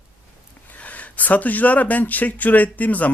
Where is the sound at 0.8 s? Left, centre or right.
Left.